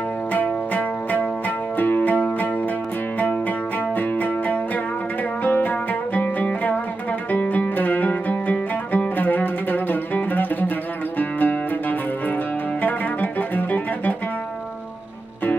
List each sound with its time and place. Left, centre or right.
0.3 s music: left